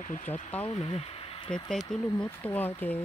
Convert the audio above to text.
Kuv cov taub no, tes tes twb lug muab tua ces.